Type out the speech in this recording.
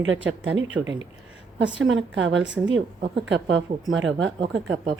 చెప్తాను చూడండి. ఫస్ట్ మనకు కావాల్సింది 1 కప్ ఆఫ్ ఉప్మా రవ్వ, 1 కప్ ఆఫ్.